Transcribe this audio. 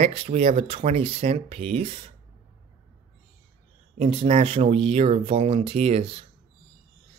Next, we have a 20-cent piece. International Year of Volunteers.